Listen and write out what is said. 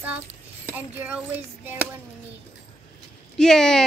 Up, and you're always there when we need you. Yay!